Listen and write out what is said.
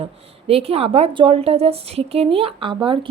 রেখে আবার জলটা জাস্ট ছেঁকে নিয়ে আবার।